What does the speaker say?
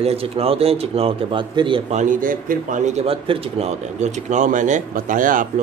पहले चिकनाव दें, चिकनाव के बाद फिर ये पानी दें, फिर पानी के बाद फिर चिकनाव दें। जो चिकनाव मैंने बताया आप लोग।